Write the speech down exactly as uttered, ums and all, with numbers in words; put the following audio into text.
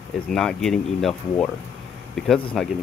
is not getting enough water. Because it's not getting